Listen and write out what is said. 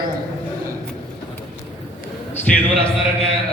स्टेजवर असणाऱ्या.